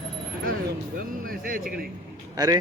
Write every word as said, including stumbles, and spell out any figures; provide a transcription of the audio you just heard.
ആര്?